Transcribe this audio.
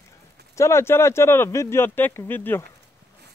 Chalo, chalo, chalo, video, take video.